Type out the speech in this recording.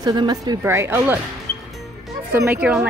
So they must be bright. Oh, look. So make your own.